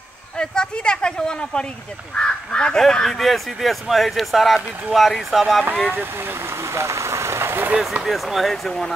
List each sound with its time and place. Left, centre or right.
0.4 s speech: centre
5.9 s speech: right
8.0 s speech: centre